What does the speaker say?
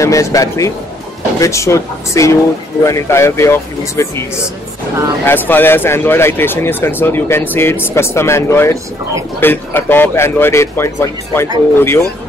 mAh battery, which should see you through an entire day of use with ease. As far as Android iteration is concerned, you can see it's custom Android built atop Android 8.1.0 Oreo.